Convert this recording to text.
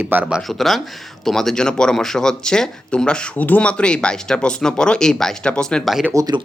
পারবা। সুতরাং তোমাদের জন্য পরামর্শ হচ্ছে তোমরা শুধুমাত্র এই 22টা প্রশ্ন পড়ো। এই 22টা প্রশ্নের বাইরে অতিরিক্ত।